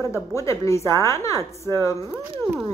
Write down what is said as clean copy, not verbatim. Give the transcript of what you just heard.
Da bude blizanac.